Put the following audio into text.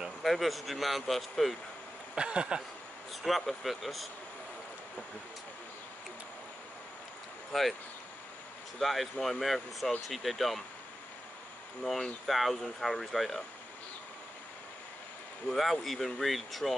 Maybe I should do man versus food. Scrap the fitness. Okay, so that is my American style cheat day done. 9,000 calories later. Without even really trying.